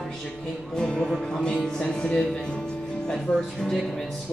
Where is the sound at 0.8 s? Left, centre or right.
Centre.